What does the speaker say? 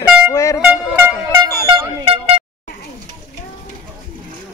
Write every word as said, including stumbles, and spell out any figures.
Recuerdo.